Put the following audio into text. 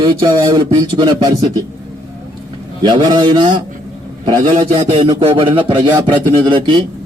స్వేచ్ఛావాయువులు పీల్చుకునే పరిస్థితి. ఎవరైనా ప్రజల చేత ఎన్నుకోబడిన ప్రజాప్రతినిధులకి